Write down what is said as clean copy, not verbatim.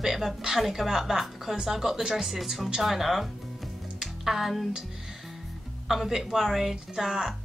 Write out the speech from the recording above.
Bit of a panic about that because I got the dresses from China and I'm a bit worried that